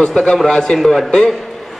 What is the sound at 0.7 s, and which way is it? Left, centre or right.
Speech, centre.